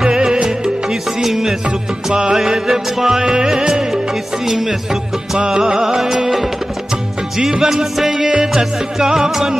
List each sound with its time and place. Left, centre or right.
0.0 s music: centre
7.6 s music: centre
8.1 s music: right